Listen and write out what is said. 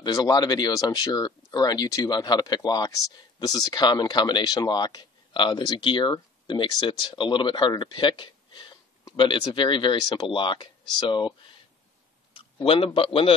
There's a lot of videos, I'm sure, around YouTube on how to pick locks. This is a common combination lock. There's a gear that makes it a little bit harder to pick, but it's a very, very simple lock. So when the